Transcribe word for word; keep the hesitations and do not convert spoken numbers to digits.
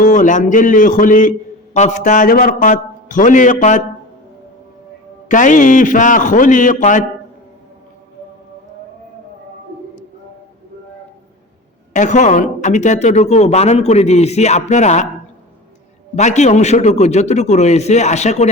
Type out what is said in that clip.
লাম জেল্লি খুলি, কফ তা জবর কত, খুলিকাত, কাইফা খুলিকাত। এখন আমি তো এতটুকু বানান করে দিয়েছি, আপনারা বাকি অংশটুকু যতটুকু রয়েছে আশা করি।